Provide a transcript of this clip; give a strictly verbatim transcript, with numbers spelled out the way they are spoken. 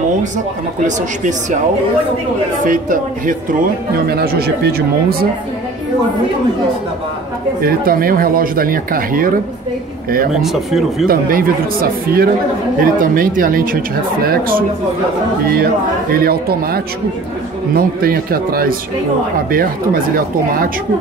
Monza é uma coleção especial feita retrô em homenagem ao G P de Monza. Ele também é um relógio da linha Carrera. É também de safira, o vidro? Também vidro de safira. Ele também tem a lente anti-reflexo e ele é automático. Não tem aqui atrás o aberto, mas ele é automático.